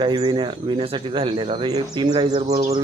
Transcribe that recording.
गाई वेण्यासाठी झालेल्या आहेत. आता एक तीन गाई जर बरोबर.